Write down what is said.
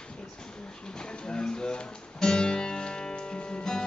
And.